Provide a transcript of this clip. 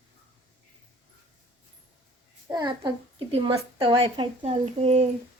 आता किती मस्त वायफाय चालते.